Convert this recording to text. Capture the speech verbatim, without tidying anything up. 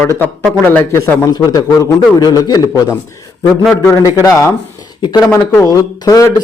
కాబట్టి తప్పకుండా లైక్ చేస్తా మనస్ఫూర్తిగా కోరుకుంటూ వీడియోలోకి వెళ్ళిపోదాం. వెబ్ నోట్ చూడండి. ఇక్కడ ఇక్కడ మనకు థర్డ్.